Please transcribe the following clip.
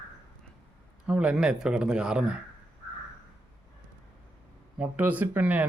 അവൾ എന്നെ എത്ര കിടന്ന് കാറുന്നേ? മുട്ടൂസി പെണ്ണെ.